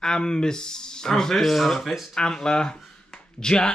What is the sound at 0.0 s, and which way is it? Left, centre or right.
Speech, centre.